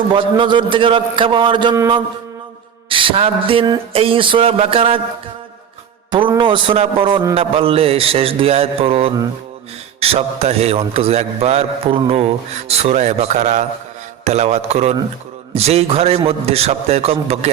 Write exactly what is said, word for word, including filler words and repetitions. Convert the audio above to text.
বদনজর থেকে রক্ষা পাওয়ার জন্য সাত দিন এই সূরা বাকারা পূর্ণ সূরা পড়ুন, না পারলে শেষ দুই আয়াত পড়ুন। সপ্তাহে অন্তত একবার পূর্ণ সূরা বাকারা তেলাওয়াত করুন। যেই ঘরের মধ্যে সপ্তাহে কমপক্ষে।